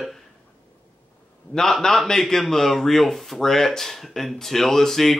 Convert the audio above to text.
Not make him a real threat until the sequel.